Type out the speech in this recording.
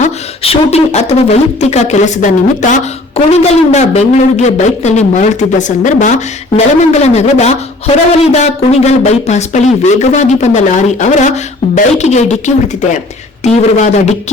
Shooting ಅಥವಾ ವೈಯಕ್ತಿಕ ಕೆಲಸದ ನಿಮಿತ್ತ ಕುಣಿಗಲ್ನಿಂದ ಬೆಂಗಳೂರಿಗೆ ಬೈಕ್ನಲ್ಲಿ ಮರಳುತ್ತಿದ್ದ ಸಂದರ್ಭ ನೆಲಮಂಗಲ ನಗರದ ಹೊರವಲಯದ ಕುಣಿಗಲ್ ಬೈಪಾಸ್ ಬಳಿ ವೇಗವಾಗಿ ಬಂದ ಲಾರಿ ಅವರ ಬೈಕಿಗೆ ಡಿಕ್ಕಿ ಹೊಡೆದಿದೆ. ತೀವ್ರವಾದ ಡಿಕ್ಕಿ.